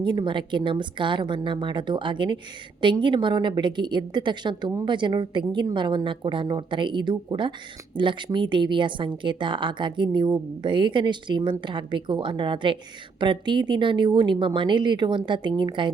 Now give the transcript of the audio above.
ತೆಂಗಿನ ಮರಕ್ಕೆ ನಮಸ್ಕಾರವನ್ನು ಮಾಡೋದು. ಹಾಗೆಯೇ ತೆಂಗಿನ ಮರವನ್ನು ಬೆಳಗ್ಗೆ ಎದ್ದ ತಕ್ಷಣ ತುಂಬ ಜನರು ತೆಂಗಿನ ಮರವನ್ನು ಕೂಡ ನೋಡ್ತಾರೆ. ಇದು ಕೂಡ ಲಕ್ಷ್ಮೀ ದೇವಿಯ ಸಂಕೇತ. ಹಾಗಾಗಿ ನೀವು ಬೇಗನೆ ಶ್ರೀಮಂತರಾಗಬೇಕು ಅನ್ನೋದಾದರೆ ಪ್ರತಿದಿನ ನೀವು ನಿಮ್ಮ ಮನೆಯಲ್ಲಿರುವಂಥ ತೆಂಗಿನಕಾಯಿ.